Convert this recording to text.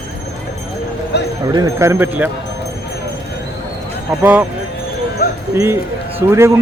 അവിടെ നിൽക്കാനും പറ്റില്ല. അപ്പോൾ ഈ സൂര്യകുണ്ട്.